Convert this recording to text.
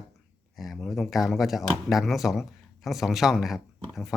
หมุนไว้ตรงกลางมันก็จะออกดังทั้งสองช่องนะครับทั้ง